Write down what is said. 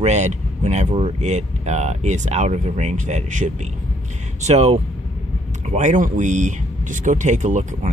Red whenever it is out of the range that it should be. So why don't we just go take a look at one